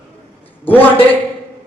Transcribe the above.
Go అంటే.